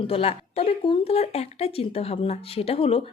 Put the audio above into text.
কুন্তলা। তবে কুন্তলার একটাই চিন্তা ভাবনা, সেটা হলো।